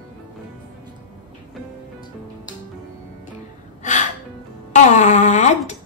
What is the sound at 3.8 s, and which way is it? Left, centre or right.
Music, left.